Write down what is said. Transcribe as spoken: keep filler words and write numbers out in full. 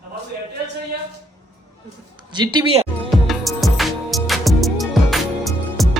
GTB.